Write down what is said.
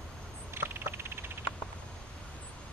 (no speech)